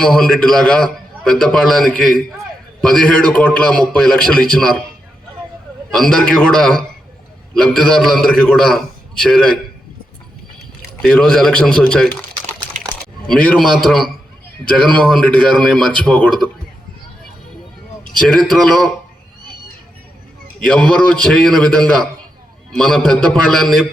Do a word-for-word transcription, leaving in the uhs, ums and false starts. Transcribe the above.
జగన్మోహన్ రెడ్డి లాగా పెద్దపాళ్యానికి పదిహేడు కోట్ల ముప్పై లక్షలు ఇచ్చినారు. అందరికీ కూడా, లబ్ధిదారులందరికీ కూడా చేరాయి. ఈరోజు ఎలక్షన్స్ వచ్చాయి. మీరు మాత్రం జగన్మోహన్ రెడ్డి గారిని మర్చిపోకూడదు. చరిత్రలో ఎవ్వరూ చేయని విధంగా మన పెద్దపాళ్యాన్ని.